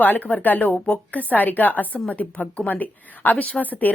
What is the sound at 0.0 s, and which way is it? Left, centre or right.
A woman's voice, left.